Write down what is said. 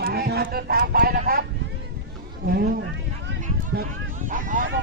นะครับ เดินทางไปนะครับ โอ้ ครับ